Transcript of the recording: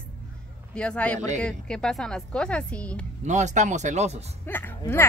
Dios sabe por qué pasan las cosas y... No estamos celosos. Nah, nah.